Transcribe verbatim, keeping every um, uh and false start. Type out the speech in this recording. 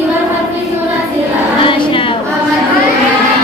Masya Allah.